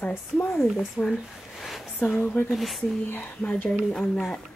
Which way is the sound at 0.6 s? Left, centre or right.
Centre.